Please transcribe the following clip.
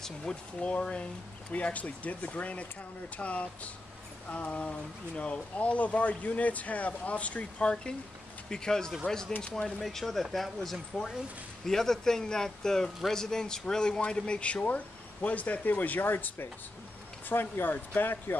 Some wood flooring. We actually did the granite countertops. You know, all of our units have off-street parking because the residents wanted to make sure that that was important. The other thing that the residents really wanted to make sure was that there was yard space, front yards, backyards.